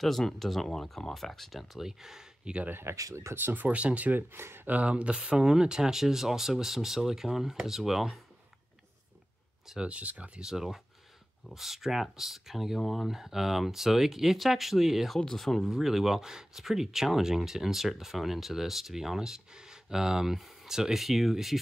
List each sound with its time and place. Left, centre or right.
0.0 s speech: centre
2.7 s speech: right
3.3 s speech: right
4.3 s speech: right
4.6 s speech: right; by 8.2 s centre
9.8 s speech: right
10.4 s speech: centre
15.1 s speech: centre
15.7 s speech: centre